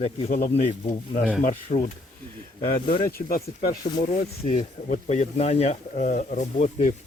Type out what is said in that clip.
Який головний був наш маршрут. До речі, в 2021 році от поєднання роботи.